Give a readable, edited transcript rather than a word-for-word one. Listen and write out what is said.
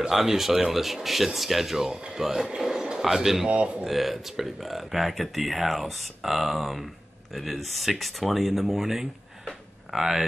I'm usually on this shit schedule, but I've been awful. Yeah, it's pretty bad. Back at the house. It is 6:20 in the morning. I